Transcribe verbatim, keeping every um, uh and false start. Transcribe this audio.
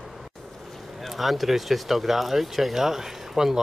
Andrew's just dug that out, check that. One.